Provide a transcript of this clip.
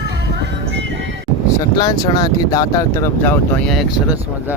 સતલાસણાથી દાતાર તરફ જાઓ તો અહીંયા એક સરસ મજા.